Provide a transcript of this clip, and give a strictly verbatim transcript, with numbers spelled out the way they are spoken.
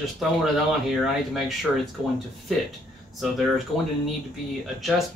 Just throwing it on here, I need to make sure it's going to fit. So there's going to need to be adjustments.